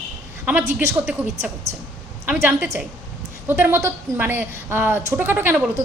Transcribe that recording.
আমার জিজ্ঞেস করতে খুব ইচ্ছা করছে, আমি জানতে চাই তোদের মতো মানে ছোটোখাটো কেন বলো তো?